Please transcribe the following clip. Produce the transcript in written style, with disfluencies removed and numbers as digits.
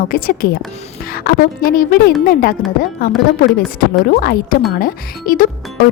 നോക്കി ചെക്ക് ചെയ്യാം. അപ്പോൾ ഞാൻ ഇവിടെ ഇന്ന് ഉണ്ടാക്കുന്നത് അമൃതം പൊടി വെച്ചിട്ടുള്ളൊരു ഐറ്റമാണ്. ഇതും.